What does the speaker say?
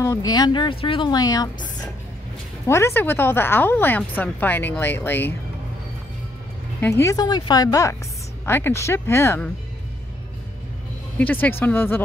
Little gander through the lamps. What is it with all the owl lamps I'm finding lately? And he's only $5. I can ship him. He just takes one of those little